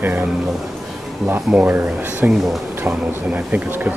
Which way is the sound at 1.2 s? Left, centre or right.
Right.